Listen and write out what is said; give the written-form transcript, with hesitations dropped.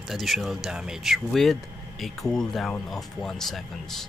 additional damage with a cooldown of 1 second.